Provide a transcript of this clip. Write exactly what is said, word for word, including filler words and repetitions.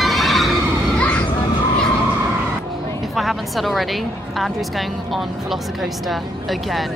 If I haven't said already, Andrew's going on Velocicoaster again.